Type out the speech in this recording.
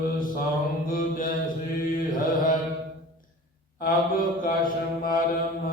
سنگ جیسی ہے۔ اب کچھ مرم۔